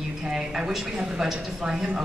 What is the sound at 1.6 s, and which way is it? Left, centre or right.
Speech, centre.